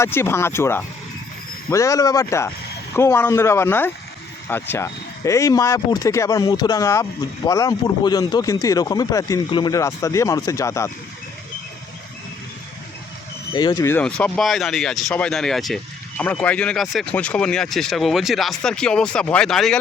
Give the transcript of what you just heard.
যাচ্ছি ভাঙাচোরা। বোঝা গেল ব্যাপারটা? খুব আনন্দের ব্যাপার নয়? আচ্ছা, এই মায়াপুর থেকে আবার মথুরাঙ্গা বলরামপুর পর্যন্ত কিন্তু এরকমই প্রায় 3 কিলোমিটার রাস্তা দিয়ে মানুষের যাতায়াত। এই হচ্ছে বিষয়। সবাই দাঁড়িয়ে গেছে, সবাই দাঁড়িয়ে গেছে। আমরা কয়েকজনের কাছ থেকে খোঁজ খবর নেওয়ার চেষ্টা করবো। বলছি রাস্তার কি অবস্থা, ভয়ে দাঁড়িয়ে গেলে।